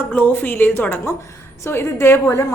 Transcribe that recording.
Glow feel ചെയ്ത് തുടങ്ങും. So ഇത് ഇതേപോലെ.